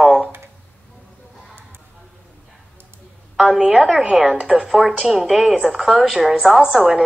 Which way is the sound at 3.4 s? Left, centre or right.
Centre.